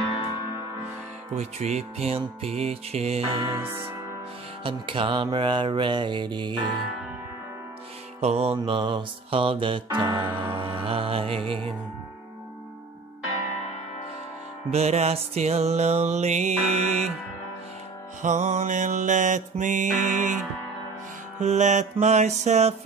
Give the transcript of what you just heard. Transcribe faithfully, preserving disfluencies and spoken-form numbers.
With dripping peaches and camera ready almost all the time. But I still lonely, only let me let myself.